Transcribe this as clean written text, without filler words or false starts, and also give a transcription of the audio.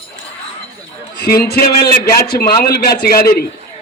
చించేవెళ్ళ batch మామూలు batch కాదు ఇది.